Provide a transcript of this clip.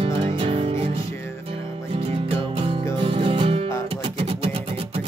Life in a shift, and I like to go, go, go. I like it when it